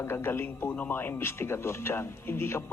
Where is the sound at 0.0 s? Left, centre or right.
Left.